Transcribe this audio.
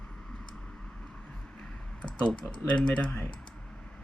กระตุกเล่นไม่ได้